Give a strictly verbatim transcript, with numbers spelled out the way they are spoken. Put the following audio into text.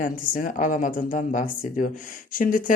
Beklentisini alamadığından bahsediyor. Şimdi.